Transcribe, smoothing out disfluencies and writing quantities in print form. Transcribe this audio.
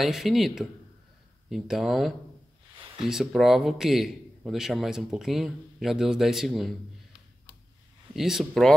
Infinito. Então, isso prova o quê? Vou deixar mais um pouquinho, já deu os 10 segundos. Isso prova